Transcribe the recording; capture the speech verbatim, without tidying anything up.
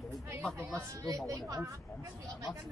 冇乜乜乜事都冇，我哋講時講時，乜事。